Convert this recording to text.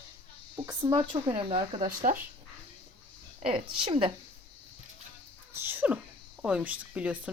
Bu kısımlar çok önemli arkadaşlar. Evet, şimdi şunu oymuştuk biliyorsunuz.